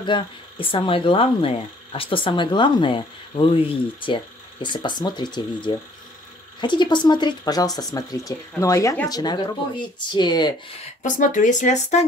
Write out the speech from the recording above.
И самое главное, а что самое главное, вы увидите, если посмотрите видео. Хотите посмотреть? Пожалуйста, смотрите. Ну а я начинаю готовить. Посмотрю, если останется.